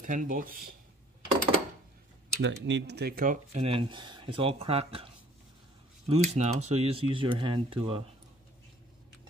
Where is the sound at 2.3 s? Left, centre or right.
Right.